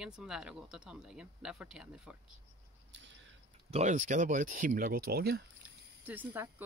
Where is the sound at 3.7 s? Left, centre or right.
Right.